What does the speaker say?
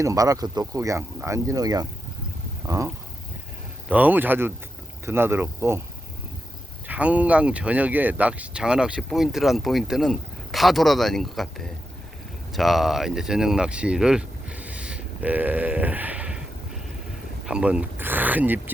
말할 것도 없고 그냥 난지는 그냥 너무 자주 드나들었고, 한강 전역에 낚시, 장어낚시 포인트란 포인트는 다 돌아다닌 것 같아. 자, 이제 저녁 낚시를 한번 큰 입질.